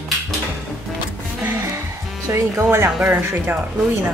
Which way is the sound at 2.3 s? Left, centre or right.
Right.